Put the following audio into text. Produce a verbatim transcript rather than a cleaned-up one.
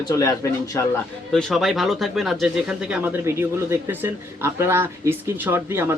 চলে আসবেন ইনশাল্লাহ। তো সবাই ভালো থাকবেন। আর যে যেখান থেকে আমাদের ভিডিওগুলো দেখতেছেন, আপনারা স্ক্রিনশট দিয়ে আমাদের।